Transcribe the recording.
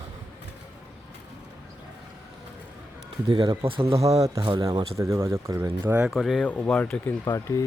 যদি কারো পছন্দ হয় তাহলে আমার সাথে যোগাযোগ করবেন। দয়া করে ওভারটেকিং পার্টি।